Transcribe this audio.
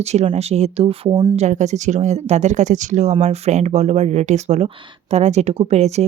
ছিল না, সেহেতু ফোন যার কাছে ছিল, মানে যাদের কাছে ছিল, আমার ফ্রেন্ড বলো বা রিলেটিভস বলো, তারা যেটুকু পেরেছে।